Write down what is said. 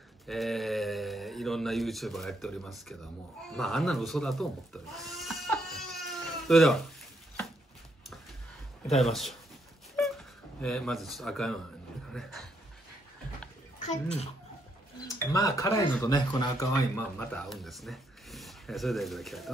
いろんな YouTuber がやっておりますけども、まああんなの嘘だと思っております。それでは歌いましょう。まずちょっと赤いのね。うん、まあ辛いのとね、この赤ワイン、まあまた合うんですね。それではいただきたいと。